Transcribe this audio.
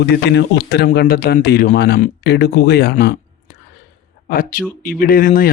ചോദ്യത്തിന് ഉത്തരം കണ്ടെത്താൻ തീരുമാനം എടുക്കുകയാണ്. അച്ചു ഇവിടെ നിന്ന്.